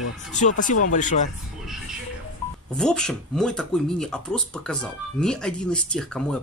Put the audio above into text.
Все, спасибо вам большое. В общем, мой такой мини-опрос показал, ни один из тех, кому я